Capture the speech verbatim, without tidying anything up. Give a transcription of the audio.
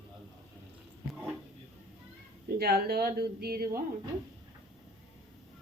জাল দেওয়া দুধ দিয়ে দেবো অল্প।